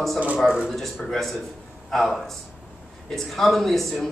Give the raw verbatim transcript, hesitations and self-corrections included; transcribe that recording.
Some of our religious progressive allies. It's commonly assumed